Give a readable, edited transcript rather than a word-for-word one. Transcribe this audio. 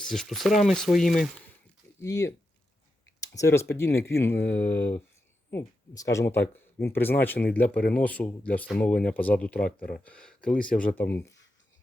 Зі штуцерами своїми. І цей розподільник, він, ну, скажімо так, він призначений для переносу, для встановлення позаду трактора. Колись я вже там.